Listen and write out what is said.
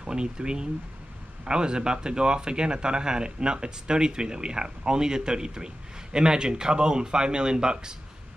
23. I was about to go off again. I thought I had it. No, it's 33 that we have. Only the 33. Imagine, kaboom, 5 million bucks.